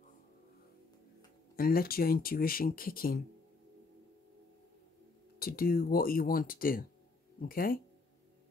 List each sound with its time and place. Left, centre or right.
1.6 s speech: left
5.4 s speech: left